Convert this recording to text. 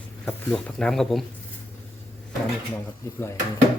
ครับลวกผักน้ำครับผม น้ำพี่น้องครับเรียบร้อยนี่ครับ